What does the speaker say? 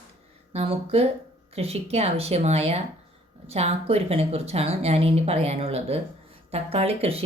നമുക്ക് കൃഷിക്ക് ആവശ്യമായ ചാക്കൊരുക്കണെ കുറിച്ചാണ് ഞാനിനി പറയാനുള്ളത്. തക്കാളി കൃഷി.